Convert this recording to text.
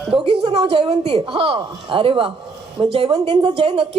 दोघींचं नाव जयवंती आहे? हो. अरे वा, मग जयवंतींचा जय नक्की.